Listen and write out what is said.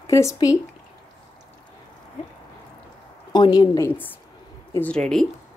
Crispy onion rings is ready.